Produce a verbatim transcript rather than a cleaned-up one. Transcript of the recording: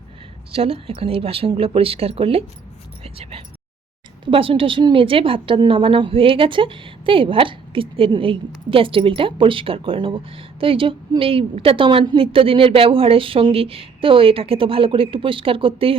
চলো এখন এই বাসনগুলো পরিষ্কার করলেই হয়ে যাবে। তো বাসন টাসন মেজে ভাতটা নামানো হয়ে গেছে। তো এবার এই গ্যাস টেবিলটা পরিষ্কার করে নেবো। তো এই যে এইটা তো আমার নিত্যদিনের ব্যবহারের সঙ্গী, তো এটাকে তো ভালো করে একটু পরিষ্কার করতেই।